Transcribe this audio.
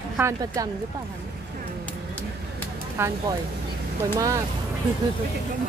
ทานประจำหรือเปล่าคะ ทานบ่อย บ่อยมาก